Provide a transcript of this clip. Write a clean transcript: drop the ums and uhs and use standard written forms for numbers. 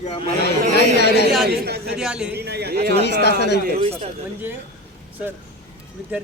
कधी आले? कधी आले? 24 तासानंतर. म्हणजे सर, विद्यार्थी.